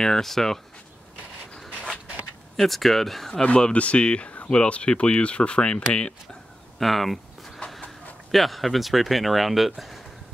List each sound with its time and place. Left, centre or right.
0.0 s speech: centre
2.5 s speech: centre
3.4 s speech: left
6.8 s a sound: centre
8.3 s speech: centre